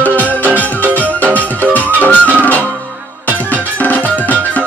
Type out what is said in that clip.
(no speech)